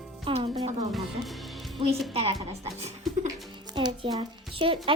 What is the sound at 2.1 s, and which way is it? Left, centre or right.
Speech, right.